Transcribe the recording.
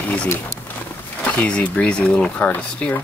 Easy peasy breezy little car to steer.